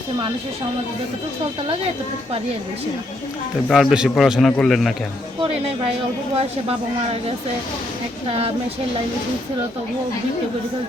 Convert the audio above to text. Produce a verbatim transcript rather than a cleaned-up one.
মানুষের সমাজে যতটুকু চলতে লাগে এতটুকু পারি, আর বেশি না। তো আর বেশি পড়াশোনা করলেন না কেন? করি নাই ভাই, অল্প বয়সে বাবা মারা গেছে, একটা মেশিন লাই মেশিন ছিল, তবুও বিক্রি করে ফেলছে।